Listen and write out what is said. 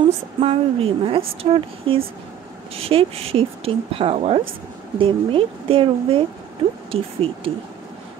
Once Maui remastered his shape-shifting powers, they made their way to Te Fiti.